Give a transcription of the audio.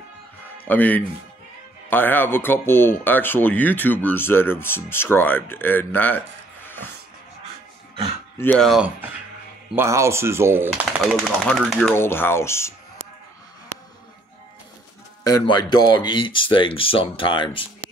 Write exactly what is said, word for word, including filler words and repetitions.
I mean, I have a couple actual YouTubers that have subscribed, and that, yeah, my house is old. I live in a hundred-year-old house, and my dog eats things sometimes.